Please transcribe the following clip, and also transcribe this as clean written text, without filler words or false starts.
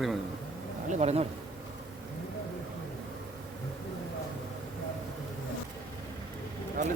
മതി. പറയുന്നോടെ.